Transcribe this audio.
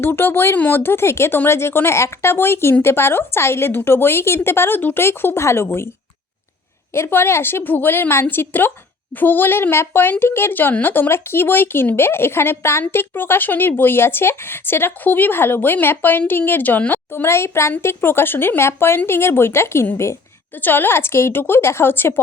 দুটো বইয়ের মধ্য থেকে তোমরা যে কোনো একটা বই কিনতে পারো, চাইলে দুটো বইই কিনতে পারো, দুটোই খুব ভালো বই। এরপরে আসি ভূগোলের মানচিত্র। ভূগোলের ম্যাপ পয়েন্টিংয়ের জন্য তোমরা কি বই কিনবে? এখানে প্রান্তিক প্রকাশনীর বই আছে, সেটা খুবই ভালো বই ম্যাপ পয়েন্টিংয়ের জন্য। তোমরা এই প্রান্তিক প্রকাশনীর ম্যাপ পয়েন্টিংয়ের বইটা কিনবে। তো চলো আজকে এইটুকুই, দেখা হচ্ছে।